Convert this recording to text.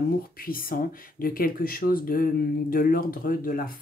Amour puissant, de quelque chose de l'ordre de la